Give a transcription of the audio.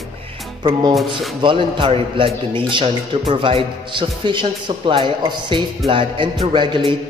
Promotes voluntary blood donation to provide sufficient supply of safe blood and to regulate